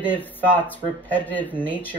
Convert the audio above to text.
Thoughts, repetitive nature.